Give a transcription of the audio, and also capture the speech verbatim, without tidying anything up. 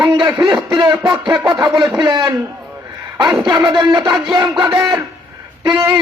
সঙ্গে ফিলিস্তিনের পক্ষে কথা বলেছিলেন। আজকে আমাদের নেতা জি এম কাদের তিনি।